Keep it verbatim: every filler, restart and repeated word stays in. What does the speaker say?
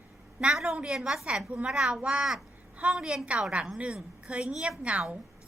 ณ โรงเรียนวัดแสนภูมิราวาส ห้องเรียนเก่าหลังหนึ่ง เคยเงียบเหงา